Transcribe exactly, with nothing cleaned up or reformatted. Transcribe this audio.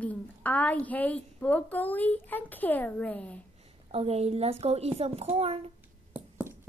I hate broccoli and carrot. Okay, let's go eat some corn.